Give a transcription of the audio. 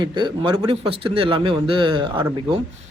மறுபடியும் ஃபஸ்ட்டுருந்து எல்லாமே வந்து ஆரம்பிக்கும்.